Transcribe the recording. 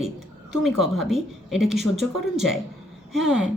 তুমি ক ভাবি, এটা কি সহ্য করন যায়? হ্যাঁ।